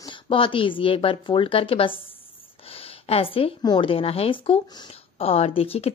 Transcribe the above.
बहुत ही ईजी है, एक बार फोल्ड करके बस ऐसे मोड़ देना है इसको। और देखिए।